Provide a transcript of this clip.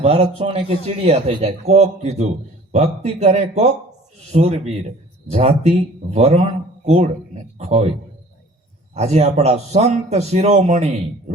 ભારત સોને કે ચીડિયા થઈ જાય. કોક કીધું ભક્તિ કરે કોક સુરવીર, જાતિ વરણ કુળ ને ખોય. આજે આપણા સંત શિરોમણી.